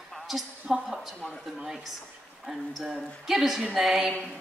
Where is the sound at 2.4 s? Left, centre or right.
Centre.